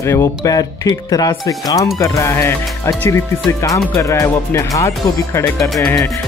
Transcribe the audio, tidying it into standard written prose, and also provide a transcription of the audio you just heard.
वो पैर ठीक तरह से काम कर रहा है, अच्छी रीति से काम कर रहा है। वो अपने हाथ को भी खड़े कर रहे हैं।